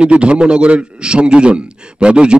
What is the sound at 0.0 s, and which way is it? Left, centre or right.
A man's voice, right.